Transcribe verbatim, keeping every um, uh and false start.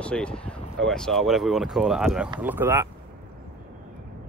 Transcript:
Seed, O S R, whatever we want to call it, I don't know. And look at that.